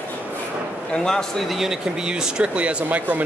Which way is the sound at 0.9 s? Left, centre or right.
Centre.